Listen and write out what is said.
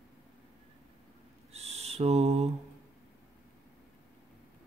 So.